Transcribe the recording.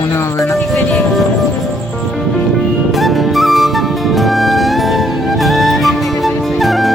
মনে হবে না।